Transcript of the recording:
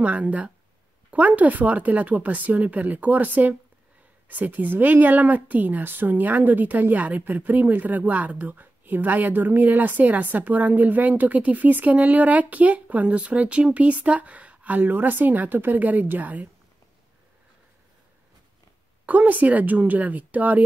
Domanda: quanto è forte la tua passione per le corse? Se ti svegli alla mattina sognando di tagliare per primo il traguardo e vai a dormire la sera assaporando il vento che ti fischia nelle orecchie quando sfrecci in pista, allora sei nato per gareggiare. Come si raggiunge la vittoria?